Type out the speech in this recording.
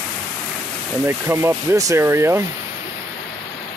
And they come up this area.